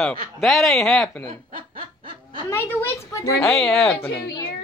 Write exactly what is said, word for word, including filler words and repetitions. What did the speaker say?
That ain't happening. I made the wish, but ain't happening.